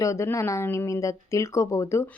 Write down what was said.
ಇರೋದನ್ನು ನಾನು ನಿಮ್ಮಿಂದ ತಿಳ್ಕೊಬೋದು.